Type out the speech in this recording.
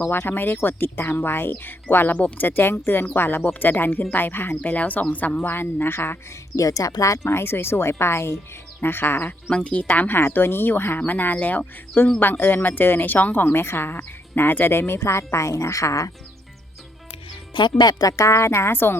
ราะว่าถ้าไม่ได้กดติดตามไว้ กว่าระบบจะแจ้งเตือนกว่าระบบจะดันขึ้นไปผ่านไปแล้ว2-3วันนะคะ เดี๋ยวจะพลาดไม้สวยๆไปนะคะ บางทีตามหาตัวนี้อยู่หามานานแล้ว เพิ่งบังเอิญมาเจอในช่องของแม่ค้านะจะได้ไม่พลาดไปนะคะ แพ็คแบบตะกร้านะส่ง